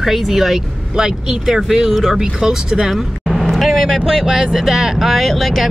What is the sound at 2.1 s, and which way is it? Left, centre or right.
Speech, centre.